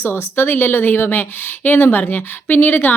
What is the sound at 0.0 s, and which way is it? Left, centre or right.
Speech, left.